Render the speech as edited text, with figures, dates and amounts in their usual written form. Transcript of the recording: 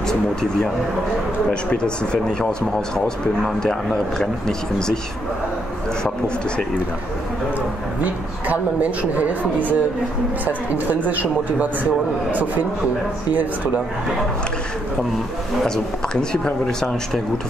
Zu motivieren. Weil spätestens, wenn ich aus dem Haus raus bin und der andere brennt nicht in sich, verpufft es ja eh wieder. Wie kann man Menschen helfen, diese, das heißt, intrinsische Motivation zu finden? Wie hilfst du da? Also prinzipiell würde ich sagen, stell gute